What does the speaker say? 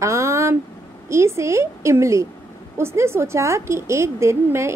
आम, ई से इमली। उसने सोचा कि एक दिन मैं।